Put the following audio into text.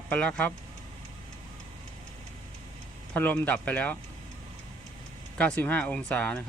ไปแล้วครับ พัดลมดับไปแล้ว 95 องศานะครับ